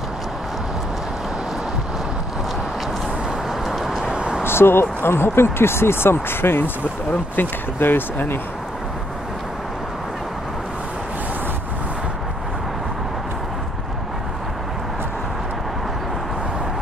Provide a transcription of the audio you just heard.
So I'm hoping to see some trains, but I don't think there is any.